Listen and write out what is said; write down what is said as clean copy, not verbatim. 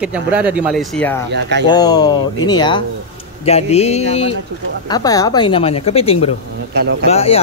Yang berada di Malaysia. Ya, kayak wow, ini ya. Jadi apa ini namanya? Kepiting, bro. Kalau ya.